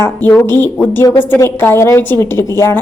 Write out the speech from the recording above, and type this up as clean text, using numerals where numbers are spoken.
യോഗി ഉദ്യോഗസ്ഥരെ കയറഴിച്ചു വിട്ടിരിക്കുകയാണ്.